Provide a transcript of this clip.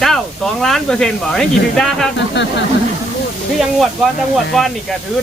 เจ้า2 ล้านเปอร์เซ็นต์บอกให้กี่ถึงได้ครับ คือยังงวดก่อนแต่งวดก่อนนี่ก็ถือ